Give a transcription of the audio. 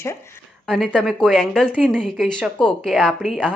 છે અને તમે કોઈ એંગલથી નહીં કહી શકો કે આપણી આ.